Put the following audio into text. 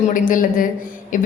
முடிந்துள்ளது.